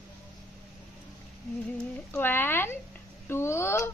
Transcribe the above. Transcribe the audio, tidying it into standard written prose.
1, 2।